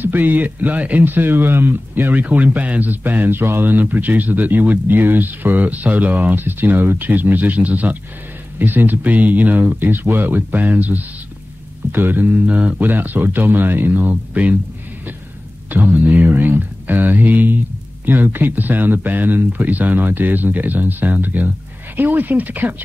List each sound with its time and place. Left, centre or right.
0.0 s speech: right
15.7 s speech: right